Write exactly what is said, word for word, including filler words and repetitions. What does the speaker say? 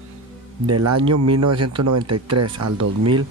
Del año mil novecientos noventa y tres al dos mil.